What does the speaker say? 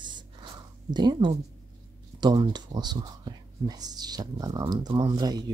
Det är nog de två som har mest kända namn. De andra är ju